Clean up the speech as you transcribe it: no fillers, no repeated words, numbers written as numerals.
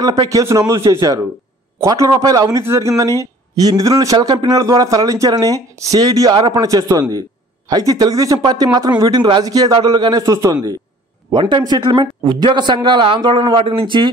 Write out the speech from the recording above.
లపై కేసు నమోదు చేశారు. కోట్ల రూపాయల అవినీతి జరిగిందని, ఈ నిధులను షెల్ కంపెనీల ద్వారా తరలించారని సిఐడి ఆరోపణ చేస్తోంది. అయితే తెలుగుదేశం పార్టీ మాత్రం వీటిని రాజకీయ దాడులుగానే చూస్తోంది. One time settlement, ఉద్యోగ సంఘాల ఆందోళన వాటి నుంచి